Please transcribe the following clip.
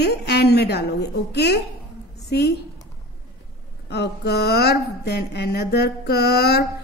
And में डालोगे। Okay, see, a curve, then another curve.